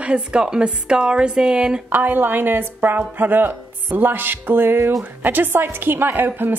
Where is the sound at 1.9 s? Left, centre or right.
Right.